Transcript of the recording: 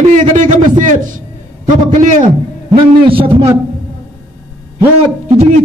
Kane ka dei ka message kaba clear nangne shakhmat. Hooid, ki jingïakren.